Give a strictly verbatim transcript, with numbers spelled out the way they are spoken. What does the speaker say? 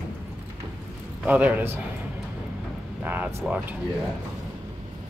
Oh, there it is. Nah, it's locked. Yeah.